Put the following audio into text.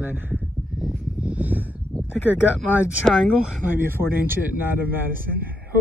Then I think I got my triangle. It might be a Fort Ancient, not a Madison.